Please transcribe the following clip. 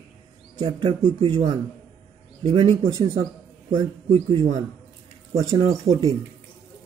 Chapter Quick Quiz 1. Remaining questions of Quick Quiz 1. Question number 14.